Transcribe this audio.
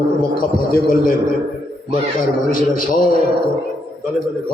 মক্কা ফতেহ করলেন, মক্কার মানুষেরা সব দলে দলে।